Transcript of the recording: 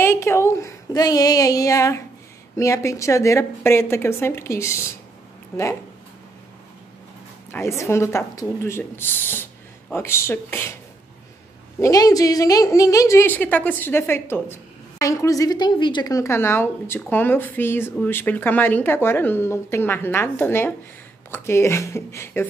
E que eu ganhei aí a minha penteadeira preta que eu sempre quis, né? Aí esse fundo tá tudo, gente. Ó que chique. Ninguém diz que tá com esses defeitos todos. Ah, inclusive tem vídeo aqui no canal de como eu fiz o espelho camarim, que agora não tem mais nada, né? Porque eu